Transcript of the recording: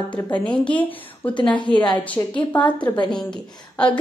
बनेंगे, उतना ही राज्य के पात्र बनेंगे।